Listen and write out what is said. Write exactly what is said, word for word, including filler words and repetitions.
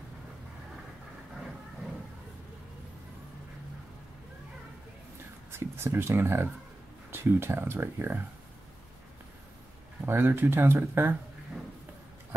Let's keep this interesting and have two towns right here. Why are there two towns right there?